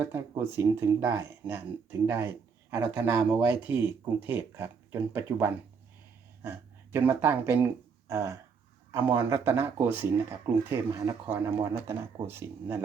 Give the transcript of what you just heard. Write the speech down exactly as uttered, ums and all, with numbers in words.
รัตนโกสินทร์ถึงได้นะถึงได้อาราธนามาไว้ที่กรุงเทพครับ จนปัจจุบัน จนมาตั้งเป็น อมรรัตนโกสินทร์นะครับ กรุงเทพมหานครอมรรัตนโกสินทร์นั่น